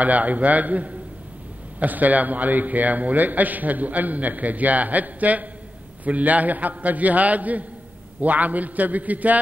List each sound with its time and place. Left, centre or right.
0.0 s a man's voice: right